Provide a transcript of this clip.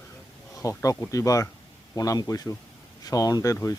শত কোটিবাৰ প্ৰণাম কৰিছোঁ, চৰণতে ধৰিছোঁ।